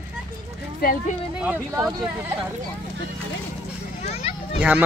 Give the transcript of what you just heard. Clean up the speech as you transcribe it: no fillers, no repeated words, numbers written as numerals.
Selfie में नहीं है, ब्लॉग में है। यहाँ।